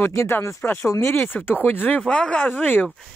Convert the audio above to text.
Вот недавно спрашивал, Мересьев, ты хоть жив? Ага, жив.